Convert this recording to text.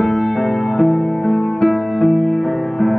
(no speech)